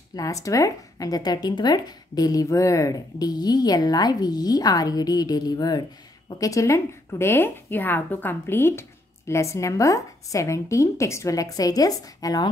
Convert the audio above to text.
Last word and the 13th word, delivered. D-E-L-I-V-E-R-E-D, delivered. Okay children, today you have to complete lesson number 17 textual exercises along.